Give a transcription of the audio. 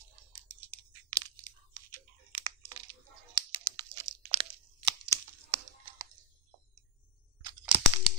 (no speech)